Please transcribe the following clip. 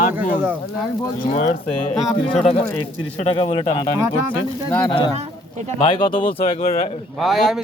আমি বলছি। 3100 টাকা, 3100 টাকা বলে টানাটানি করছে। না না। ভাই, কত বলছো একবার? ভাই, আমি।